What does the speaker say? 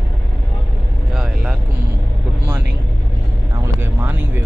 எல்லாருக்கும் good morning. நான் உங்களுக்கு மார்னிங் வியூ.